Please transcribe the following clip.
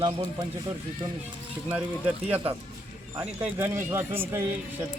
लांबून पंचक्रोशीतून शिकणारे विद्यार्थी येतात आणि काही गणवेश वाचून काही.